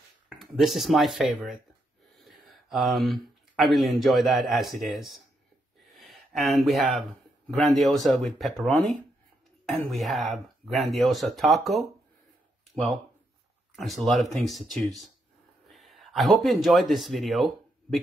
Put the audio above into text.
This is my favorite. I really enjoy that as it is. And we have Grandiosa with pepperoni, and we have Grandiosa taco. Well, there's a lot of things to choose. I hope you enjoyed this video.